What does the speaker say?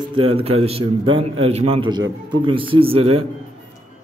Değerli kardeşlerim, ben Ercüment Hoca. Bugün sizlere